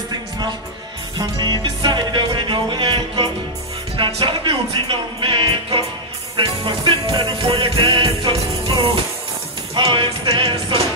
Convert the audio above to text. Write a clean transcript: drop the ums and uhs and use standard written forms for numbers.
Things now. And me beside you when you wake up. Natural beauty, no makeup. Breakfast in bed before you get up. Ooh, how is there so?